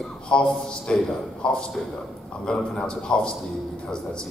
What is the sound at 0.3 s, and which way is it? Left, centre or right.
A man's voice, centre.